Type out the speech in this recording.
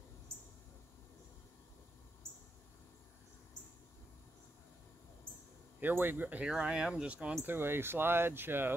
Here I am just going through a slideshow.